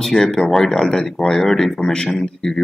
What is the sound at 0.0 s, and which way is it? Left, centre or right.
Speech, centre.